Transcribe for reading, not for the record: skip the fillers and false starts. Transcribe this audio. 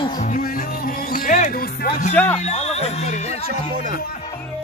Hey, one shot. All of us. One shot, Mona.